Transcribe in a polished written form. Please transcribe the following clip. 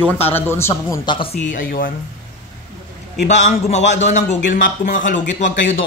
Yun, para doon siya pumunta kasi ayun. Iba ang gumawa doon ng Google Map ko, mga kalugit, huwag kayo doon.